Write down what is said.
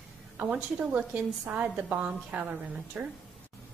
I want you to look inside the bomb calorimeter.